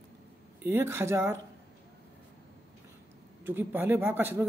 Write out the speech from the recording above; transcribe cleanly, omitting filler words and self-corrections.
1000, जो कि पहले भाग का क्षेत्रफल।